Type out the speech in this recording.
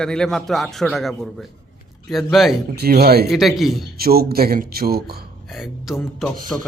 নিলে মাত্র 800 টাকা পড়বে। রিয়াদ ভাই। জি ভাই। এটা কি? চোখ দেখেন, চোখ। একদম টকটকা।